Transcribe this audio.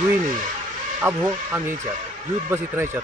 हुई नहीं है, अब हो, हम यही चाहते हैं। यूथ बस इतना ही चाहता है।